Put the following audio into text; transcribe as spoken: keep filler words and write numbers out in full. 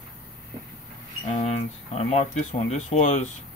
And I marked this one. This was